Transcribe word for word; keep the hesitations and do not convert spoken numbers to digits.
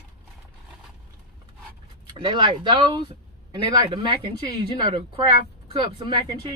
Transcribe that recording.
They like those, and they like the mac and cheese. You know, the Kraft cups of mac and cheese.